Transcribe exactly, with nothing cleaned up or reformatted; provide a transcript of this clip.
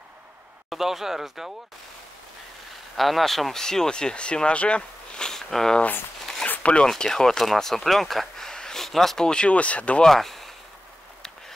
Продолжая разговор о нашем силосе сенаже э, в пленке. Вот у нас пленка. У нас получилось два.